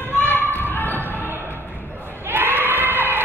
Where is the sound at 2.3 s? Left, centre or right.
Right.